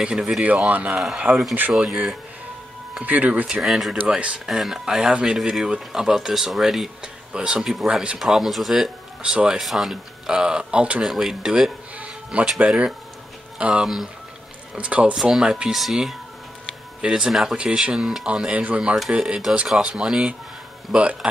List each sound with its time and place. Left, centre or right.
0.0 s speech: centre
3.1 s speech: right
3.6 s speech: centre
4.1 s speech: centre
4.5 s speech: centre
7.0 s speech: centre
8.2 s speech: centre
9.6 s speech: centre
12.0 s a sound: centre
12.5 s speech: centre
17.6 s speech: centre